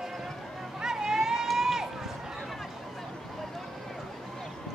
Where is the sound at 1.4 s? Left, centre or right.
Centre.